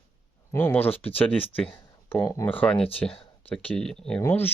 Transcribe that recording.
Ну, може, спеціалісти по механіці такі і можуть.